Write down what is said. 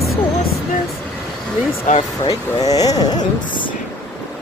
What's this? These are fragrance.